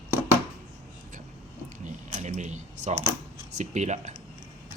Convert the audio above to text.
ครับนี่อันนี้มีซอง10 ปีละ